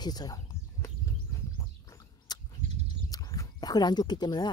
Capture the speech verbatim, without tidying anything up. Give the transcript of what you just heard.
맛있어요. 약을 안 줬기 때문에.